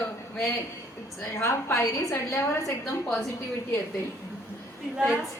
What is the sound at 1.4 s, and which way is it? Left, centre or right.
Speech, left.